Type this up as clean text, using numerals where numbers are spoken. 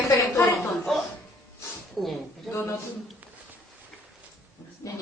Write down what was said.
Харитон. Ні. Донатон.